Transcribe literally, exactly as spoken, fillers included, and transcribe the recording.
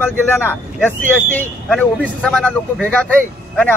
જિલ્લાના SC, ST અને OBC સમાજના લોકો ભેગા થઈ અને.